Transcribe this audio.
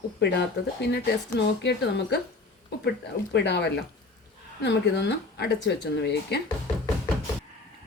ഉപ്പിടാത്തത്. പിന്നെ ടേസ്റ്റ് നോക്കിയിട്ട് നമുക്ക് ഉപ്പിടാമല്ലോ. നമുക്കിതൊന്ന് അടച്ചു വെച്ചൊന്ന് വേവിക്കാം.